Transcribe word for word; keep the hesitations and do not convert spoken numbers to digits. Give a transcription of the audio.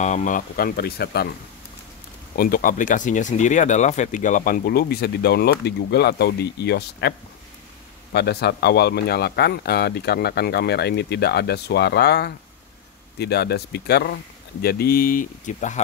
Melakukan perisetan. Untuk aplikasinya sendiri adalah V tiga delapan puluh, bisa di-download di Google atau di iOS app. Pada saat awal menyalakan, eh, dikarenakan kamera ini tidak ada suara, tidak ada speaker, jadi kita harus